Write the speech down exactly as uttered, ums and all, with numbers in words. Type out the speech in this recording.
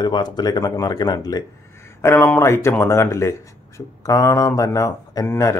ഒരു പാത്രത്തിലേക്ക് നിറയ്ക്കുന്ന കണ്ടില്ലേ? അങ്ങനെ നമ്മുടെ ഐറ്റം വന്ന് കണ്ടില്ലേ, കാണാൻ തന്നെ എന്നാ.